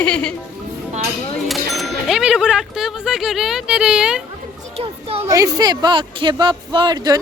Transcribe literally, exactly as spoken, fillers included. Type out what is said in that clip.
Emir'i bıraktığımıza göre nereye? Çiğ köfte olabilir. Efe bak, kebap var, döner.